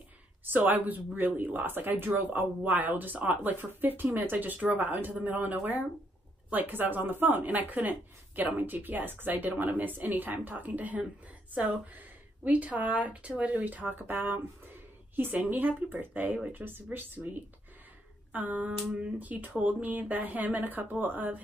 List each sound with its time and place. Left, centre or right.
0.5 s speech: right